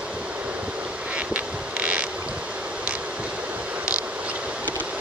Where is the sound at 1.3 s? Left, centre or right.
Right.